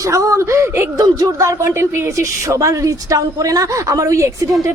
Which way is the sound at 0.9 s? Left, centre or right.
Right.